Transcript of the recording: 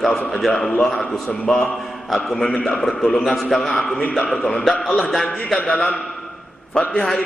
Kau saja Allah aku sembah, aku meminta pertolongan, sekarang aku minta pertolongan. Dan Allah janjikan dalam Fatihah.